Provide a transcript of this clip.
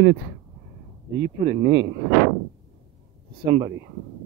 Minute that you put a name to somebody.